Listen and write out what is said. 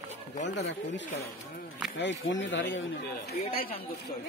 জলটা দেখ পরিষ্কার হবে। এই ফোন নিয়ে ধারে যাবি না। এটাই চান করতে হবে।